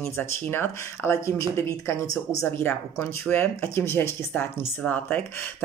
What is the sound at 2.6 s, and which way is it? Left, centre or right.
Speech, left.